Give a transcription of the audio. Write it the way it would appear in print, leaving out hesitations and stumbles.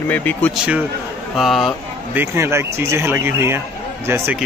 में भी कुछ देखने लायक चीज़ें लगी हुई हैं, जैसे कि।